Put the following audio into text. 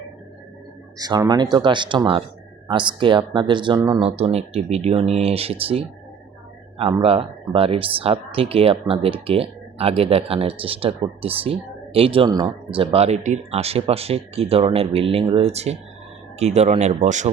সম্মানিত কাস্টমার, আজকে আপনাদের জন্য নতুন একটি ভিডিও নিয়ে এসেছি। আমরা বাড়ির ছাদ থেকে আপনাদেরকে আগে দেখানোর চেষ্টা করতেছি, এই জন্য যে বাড়িটির আশেপাশে কী ধরনের বিল্ডিং রয়েছে, কী ধরনের বসবাস।